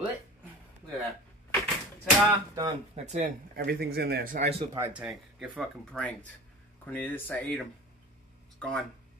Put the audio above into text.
Look at that. Ta-da! Done. That's in. Everything's in there. It's an isopod tank. Get fucking pranked. Cornelius, I ate him. It's gone.